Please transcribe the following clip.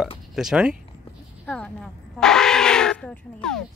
The shiny? Oh, no. I was still trying to get this.